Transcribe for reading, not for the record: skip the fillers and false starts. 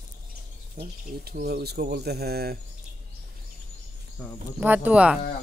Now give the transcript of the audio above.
ये उसको बोलते हैं भतुआ।